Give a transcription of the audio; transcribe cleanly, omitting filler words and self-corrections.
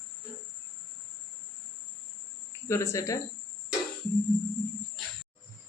কি করেছে এটা?